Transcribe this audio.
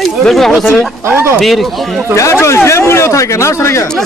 Ver bir seni. Bir, iki. Ya çok sen buraya otur gel. Ne yapsana gel.